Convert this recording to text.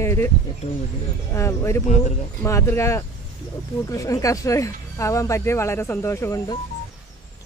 ഒരു മാതൃകാ കർഷക ആവാൻ പറ്റിയ വളരെ സന്തോഷമുണ്ട്.